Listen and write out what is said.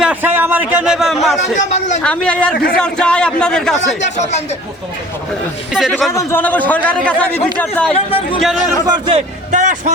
ব্যবসায়ী আমার কেন এভাবে মারছে? আমি এর বিচার চাই আপনাদের কাছে। সাধারণ জনগণ সরকারের কাছে আমি বিচার চাই, কেন এরকম করছে তারা।